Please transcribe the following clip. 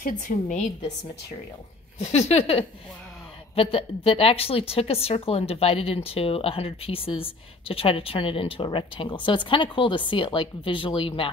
Kids who made this material. Wow. But that actually took a circle and divided into 100 pieces to try to turn it into a rectangle. So it's kind of cool to see it like visually.